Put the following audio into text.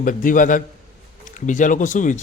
બધી વાત બીજા લોકો શું વિચારે?